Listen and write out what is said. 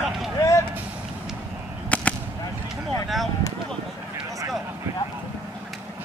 Come on now. Let's go.